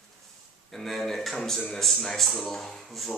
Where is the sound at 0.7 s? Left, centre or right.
Centre.